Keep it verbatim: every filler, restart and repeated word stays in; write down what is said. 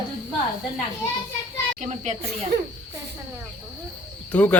દૂધમાં હળદર નાખજો કે મને પેત નહીં આવે. તું.